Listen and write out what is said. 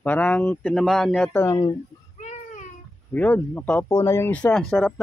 Parang tinamaan yata ng... Yun, nakaupo na yung isa. Sarap.